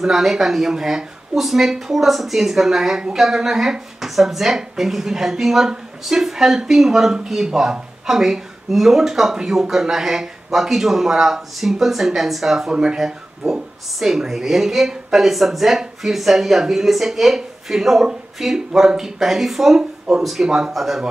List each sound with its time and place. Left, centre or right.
0.0 s a woman's voice: centre
12.7 s a woman's voice: centre
13.0 s a woman's voice: centre